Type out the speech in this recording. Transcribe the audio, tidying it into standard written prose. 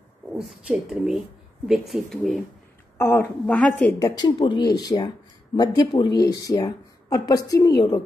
उस क्षेत्र में विकसित हुए और वहाँ से दक्षिण पूर्वी एशिया, मध्य पूर्वी एशिया और पश्चिमी यूरोप।